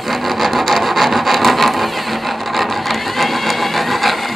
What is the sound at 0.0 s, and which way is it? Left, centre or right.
Wood, centre.